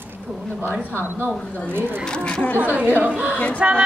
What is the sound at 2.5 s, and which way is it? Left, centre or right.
Speech, right.